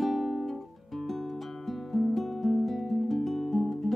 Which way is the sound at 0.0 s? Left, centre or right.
Centre.